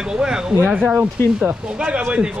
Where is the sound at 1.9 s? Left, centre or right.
Right.